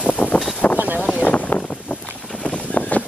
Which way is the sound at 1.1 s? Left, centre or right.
Left.